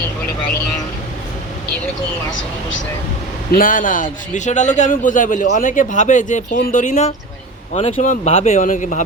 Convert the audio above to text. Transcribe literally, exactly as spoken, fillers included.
বলে ভালো না, এরকম আচরণ করছে। না না, বিষয়টা লোকে আমি বোঝাই বলি, অনেকে ভাবে যে ফোন ধরি না, অনেক সময় ভাবে, অনেকে ভাবে।